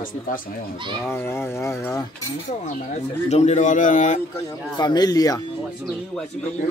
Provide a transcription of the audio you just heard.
Ya. Njom de wala familia.